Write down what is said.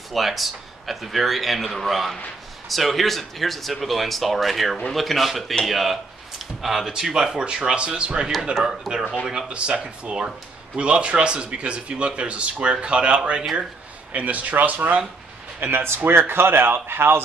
Flex at the very end of the run. So here's a typical install right here. We're looking up at the 2x4 trusses right here that are holding up the second floor. We love trusses because if you look, there's a square cutout right here in this truss run, and that square cutout